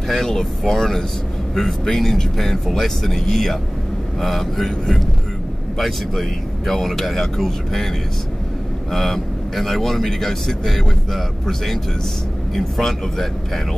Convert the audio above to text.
Panel of foreigners who've been in Japan for less than a year, who basically go on about how cool Japan is, and they wanted me to go sit there with the presenters in front of that panel.